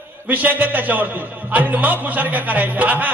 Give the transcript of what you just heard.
विषय देत त्याच्यावरती आणि मग हुशारक्या करायच्या.